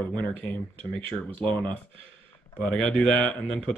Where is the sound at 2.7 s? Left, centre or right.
Centre.